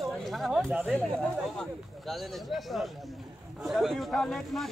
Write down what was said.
जल्दी उठा, लेट ना।